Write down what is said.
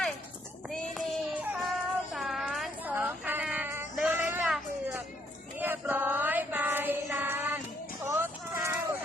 นี่นี่ข้าวสารสองขนาดเดินเลยจ้ะ เปลือกเรียบร้อยใบลานคดข้าว